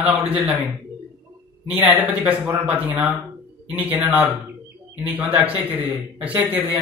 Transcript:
நான் தான் டிஜிட்டல் நவீன். இன்றைக்கி நான் எதை பற்றி பேச போகிறேன்னு பார்த்தீங்கன்னா, இன்றைக்கி என்ன நாள்? இன்றைக்கி வந்து அக்ஷய திருதி. அக்ஷய திருதி.